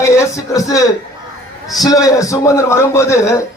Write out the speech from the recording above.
இயேசு கிறிஸ்து சிலுவையை சுமந்து வரும்போது.